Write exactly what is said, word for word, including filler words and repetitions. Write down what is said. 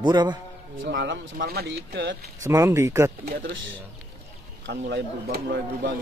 Bur apa? Semalam semalam mah diikat. Semalam diikat. Iya, terus kan mulai berubah, mulai berubah.